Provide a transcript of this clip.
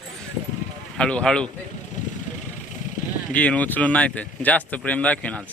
हळू हळू घेईन उचलून, नाही तर जास्त प्रेम दाखवीन आज.